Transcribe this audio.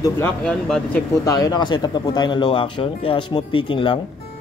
Black, yan, body check po tayo. Nakaset up na po tayo ng low action, kaya smooth picking lang.